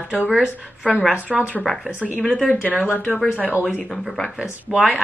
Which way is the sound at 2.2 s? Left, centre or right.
Centre.